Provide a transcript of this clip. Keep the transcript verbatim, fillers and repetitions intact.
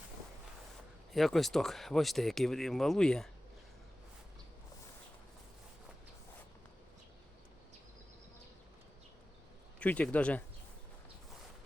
Якось так. Бачите, який він валує. Чуть як даже.